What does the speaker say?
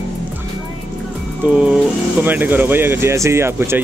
तो कमेंट करो भाई अगर जैसे ही आपको चाहिए।